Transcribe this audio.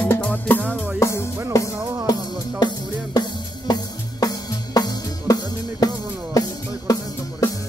Estaba tirado ahí, bueno, una hoja lo estaba cubriendo. Encontré mi micrófono, ahí estoy contento porque